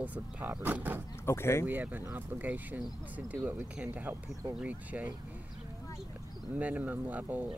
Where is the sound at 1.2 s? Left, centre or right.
Left.